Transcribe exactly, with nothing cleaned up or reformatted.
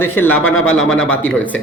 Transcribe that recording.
বাংলাদেশের লাবানা বা লামানা বাতিল হয়েছে।